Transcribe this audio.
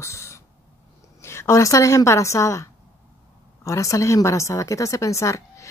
Ahora sales embarazada. Ahora sales embarazada. ¿Qué te hace pensar?